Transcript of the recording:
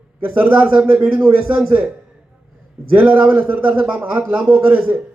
કે સરદાર સાહેબને બીડીનું વ્યસન છે. જેલર આવેલા સરદાર સાહેબ આમ હાથ લાંબો કરે છે.